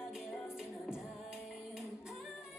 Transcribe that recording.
I get lost in the time.